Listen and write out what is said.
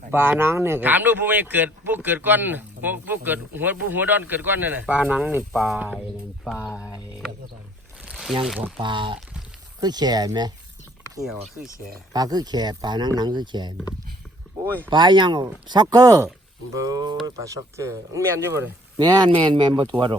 ปลาหนังเนี่ย ถามดูผู้ไม่เกิดผู้เกิดก้อนผู้เกิดหัวผู้หัวดอนเกิดก้อนนั่นน่ะ ปลาหนังนี่ปลานั่นปลายังกว่าปลาคือแข่ไหม เหี่ยวคือแข ปลาคือแข่ปลาหนังหนังคือแข่ไหม โอ้ย ปลายังซักเกอร์ โบ้ยปลาช็อกเกอร์มันแม่นอยู่บ่เลย แม่นแม่นแม่นบ่ตัวดอก